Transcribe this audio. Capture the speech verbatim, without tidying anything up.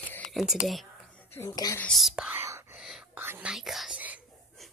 And today, I'm gonna spy on my cousin.